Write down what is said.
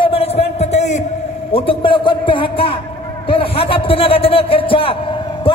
Manajemen PT WIB untuk melakukan PHK terhadap tenaga-tenaga kerja.